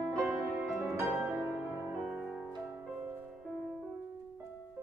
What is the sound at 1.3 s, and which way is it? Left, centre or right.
Music, right.